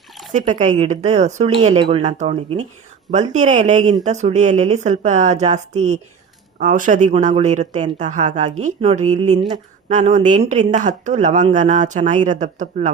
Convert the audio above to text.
ಸೀಪೆಕಾಯಿ ಗಿಡದ ಸುಳಿ ಎಲೆಗಳ್ನ ತೊಗೊಂಡಿದ್ದೀನಿ. ಬಲ್ತಿರೋ ಎಲೆಗಿಂತ ಸುಳಿ ಎಲೆಯಲ್ಲಿ ಸ್ವಲ್ಪ ಜಾಸ್ತಿ ಔಷಧಿ ಗುಣಗಳು ಇರುತ್ತೆ ಅಂತ. ಹಾಗಾಗಿ ನೋಡಿರಿ, ಇಲ್ಲಿಂದ ನಾನು ಒಂದು 8ರಿಂದ 10 ಲವಂಗನ ಚೆನ್ನಾಗಿರೋ ದಪ್ಪ ದಪ್ಪ.